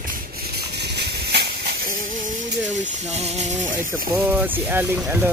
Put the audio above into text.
Oh, there is snow. Ito po si Aling Alo.